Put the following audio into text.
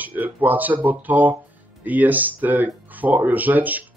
płace, bo to jest rzecz,